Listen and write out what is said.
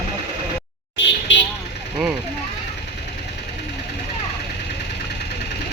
ம்.